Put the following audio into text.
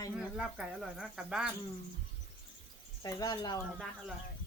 ลาบไก่อร่อยนะไก่บ้าน ไก่บ้านเรา ไก่บ้านอร่อย